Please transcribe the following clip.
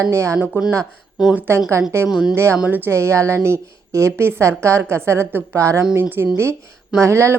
అనుకున్న ముహూర్తం కంటే ముందే అమలు చేయాలని ఏపీ సర్కార్ కసరత్తు ప్రారంభించింది. మహిళల.